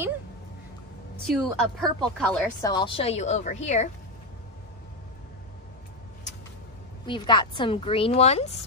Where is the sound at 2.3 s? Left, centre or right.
Centre.